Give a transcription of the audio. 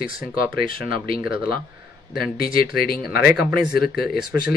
Incorporation அப்படிங்கிறதெல்லாம். தென் DJ trading, நிறைய companies இருக்குது. எஸ்பெஷலி.